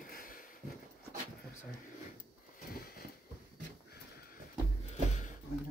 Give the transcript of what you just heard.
Oh, sorry.